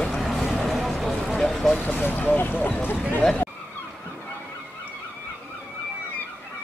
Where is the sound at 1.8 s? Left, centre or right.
Left.